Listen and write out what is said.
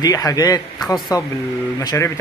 دي حاجات خاصة بالمشاريع.